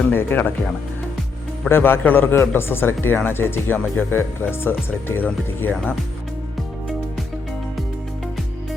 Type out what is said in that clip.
ലേക്ക് കടക്കുകയാണ്. ഇവിടെ ബാക്കിയുള്ളവർക്ക് ഡ്രസ്സ് സെലക്ട് ചെയ്യുകയാണ്. ചേച്ചിക്കും അമ്മയ്ക്കൊക്കെ ഡ്രസ്സ് സെലക്ട് ചെയ്തുകൊണ്ടിരിക്കുകയാണ്.